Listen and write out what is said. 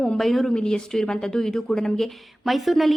900 ಮಿಲಿಯಷ್ಟು ಇರುವಂಥದ್ದು. ಇದು ಕೂಡ ನಮಗೆ ಮೈಸೂರಿನಲ್ಲಿ.